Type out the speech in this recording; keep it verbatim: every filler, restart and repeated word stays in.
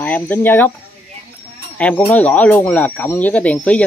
Em tính giá gốc. Em cũng nói rõ luôn là cộng với cái tiền phí.